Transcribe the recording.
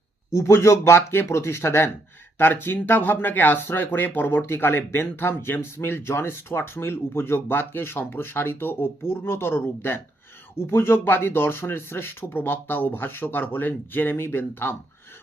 উপযোগবাদকে প্রতিষ্ঠা দেন। তার চিন্তাভাবনাকে আশ্রয় করে পরবর্তীকালে Bentham, James Mill, John Stuart Mill উপযোগবাদকে সম্প্রসারিত ও পূর্ণতর রূপ দেন। উপযোগবাদী দর্শনের শ্রেষ্ঠ প্রবক্তা ও ভাষ্যকার হলেন জেরেমি বেন্থাম।